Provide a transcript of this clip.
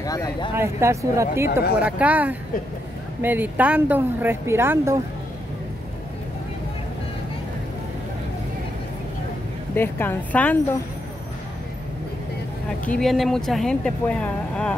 A estar su ratito por acá, meditando, respirando, descansando. Aquí viene mucha gente pues a